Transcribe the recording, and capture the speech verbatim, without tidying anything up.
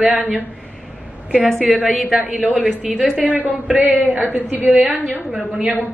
De año, que es así de rayita. Y luego el vestidito este que me compré al principio de año, me lo ponía con